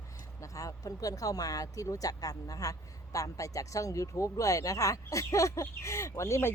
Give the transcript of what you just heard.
นะคะ เพื่อนๆเข้ามาที่รู้จักกันนะคะ ตามไปจากช่อง YouTube ด้วยนะคะ วันนี้มา